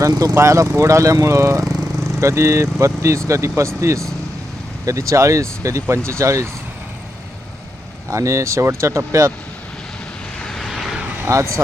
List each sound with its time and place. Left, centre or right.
0.1 s speech: right
0.3 s speech: right
8.1 s speech: right
10.4 s vehicle: centre
11.3 s speech: right